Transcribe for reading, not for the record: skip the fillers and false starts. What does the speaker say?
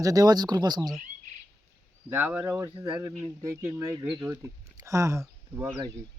म्हणजे देवाचीच कृपा समजा. 10-12 वर्ष झाले मी त्याची माझी भेट होती. हां हां. वाघाची.